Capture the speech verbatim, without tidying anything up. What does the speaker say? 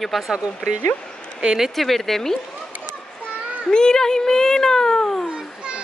Año pasado compré yo en este verde mí. ¡Mira, Jimena!